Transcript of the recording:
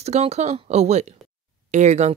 Gonna come or what? Eric gonna